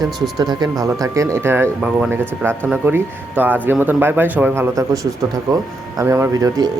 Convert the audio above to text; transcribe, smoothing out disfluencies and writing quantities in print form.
সুস্থ থাকেন, ভালো থাকেন, এটা ভগবানের কাছে প্রার্থনা করি। তো আজকের মতন বাই বাই, সবাই ভালো থাকো, সুস্থ থাকো। আমি আমার ভিডিওটি।